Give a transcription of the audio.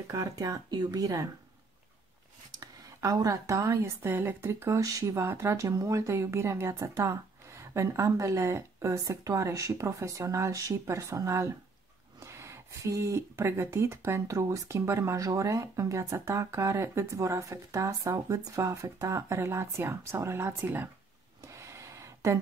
Cartea Iubire. Aura ta este electrică și va atrage multă iubire în viața ta, în ambele sectoare, și profesional și personal. Fii pregătit pentru schimbări majore în viața ta care îți vor afecta sau îți va afecta relația sau relațiile. Te